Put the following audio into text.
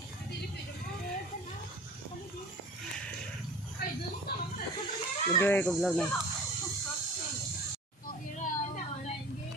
Video ko vlog na.